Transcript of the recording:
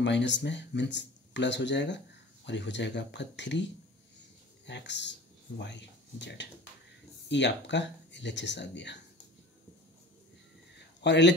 Minus में means plus हो जाएगा और ये हो जाएगा आपका 3xyz। ये आपका LHS आ गया। और LHS।